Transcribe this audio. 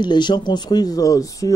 Les gens construisent sur